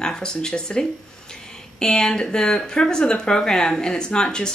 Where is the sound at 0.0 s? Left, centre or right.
Centre.